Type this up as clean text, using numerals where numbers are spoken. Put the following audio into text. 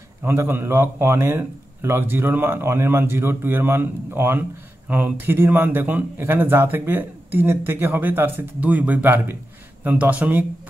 এখন দেখুন লগ ওয়ানের লগ জিরোর মান, ওয়ানের মান 0, টু এর মান 1, থ্রির মান দেখুন এখানে যা থাকবে তিনের থেকে হবে তার সাথে 2 বাড়বে, দশমিক।